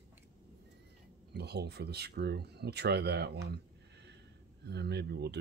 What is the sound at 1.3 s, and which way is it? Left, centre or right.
Speech, right.